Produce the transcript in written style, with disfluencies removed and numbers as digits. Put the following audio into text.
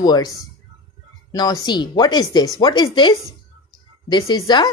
Words. Now see, what is this? What is this? This is a